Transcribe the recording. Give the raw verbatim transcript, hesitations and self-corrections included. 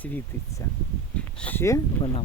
Світиться. Ще вона.